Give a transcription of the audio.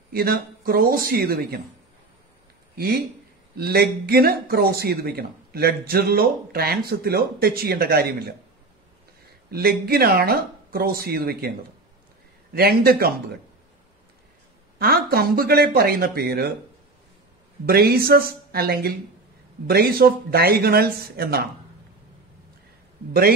ഇത് ക്രോസ് ചെയ്ത് വെക്കണം. ഈ ലെഗിന് ക്രോസ് ചെയ്ത് വെക്കണം. ലെഡ്ജറിലോ ട്രാൻസത്തിലോ ടച്ച് ചെയ്യേണ്ട കാര്യമില്ല. ലെഗിനാണ് ക്രോസ് ചെയ്ത് വെക്കേണ്ടത്. രണ്ട് കമ്പുകൾ. ആ കമ്പുകളെ പറയുന്ന പേര് ബ്രേസസ് അല്ലെങ്കിൽ brace of diagonals എന്നാണ്.